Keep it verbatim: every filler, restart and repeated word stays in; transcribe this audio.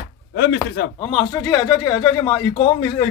ए मिस्त्री साहब। हाँ मास्टर जी आजा जी आजा जी मा ई कौन।